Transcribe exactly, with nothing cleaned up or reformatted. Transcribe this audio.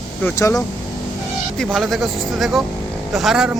তো চলো, ভালো থেকো, সুস্থ থেকো। তো হর হর।